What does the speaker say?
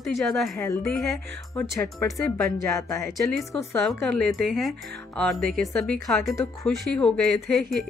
ही ज़्यादा हेल्दी है और झटपट से बन जाता है। चलिए इसको सर्व कर लेते हैं। और देखिए सभी खा के तो खुश ही हो गए थे। ये।